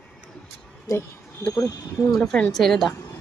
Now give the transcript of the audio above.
ഇത് കൂടി നമ്മുടെ ഫ്രണ്ട് സൈഡ് ഇതാ.